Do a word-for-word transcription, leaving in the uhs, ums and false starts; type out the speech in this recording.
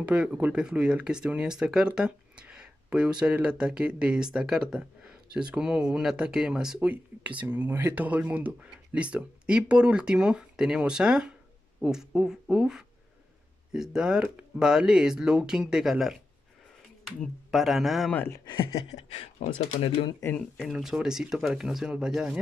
Golpe fluido al que esté unida esta carta. Puede usar el ataque de esta carta. Es como un ataque de más. Uy, que se me mueve todo el mundo. Listo. Y por último tenemos a... Uf, uf, uf. Es Dark. Vale, es Slowking de Galar. Para nada mal. Vamos a ponerle un, en, en un sobrecito para que no se nos vaya a dañar.